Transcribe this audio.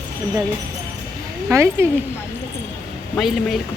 എന്താ അത്? ഹായ്, മയിൽ മയിൽ.